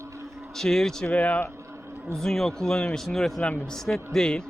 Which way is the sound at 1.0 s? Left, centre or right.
Left.